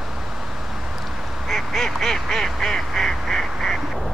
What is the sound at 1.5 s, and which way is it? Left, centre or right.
Duck, centre.